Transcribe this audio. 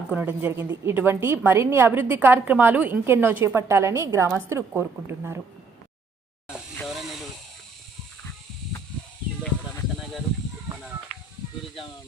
పాల్గొనడం జరిగింది. ఇటువంటి మరిన్ని అభివృద్ధి కార్యక్రమాలు ఇంకెన్నో చేపట్టాలని గ్రామస్తులు కోరుకుంటున్నారు. గౌరవనీయులు రమేష్ అన్న గారు మన టూరిజం.